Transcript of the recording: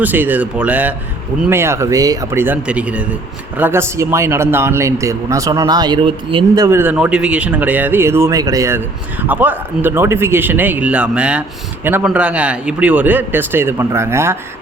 செய்தது போல் உண்மையாகவே அப்படி தான் தெரிகிறது. ரகசியமாய் நடந்த ஆன்லைன் தேர்வு. நான் சொன்னேன்னா எந்த வித நோட்டிஃபிகேஷனும் கிடையாது, எதுவுமே கிடையாது. அப்போ இந்த நோட்டிஃபிகேஷனே இல்லாமல் என்ன பண்ணுறாங்க, இப்படி ஒரு டெஸ்ட்டை இது பண்ணுறாங்க.